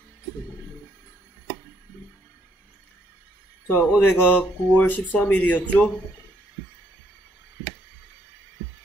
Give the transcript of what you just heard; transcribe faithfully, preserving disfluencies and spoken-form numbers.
자, 어제가 구월 십삼일이었죠?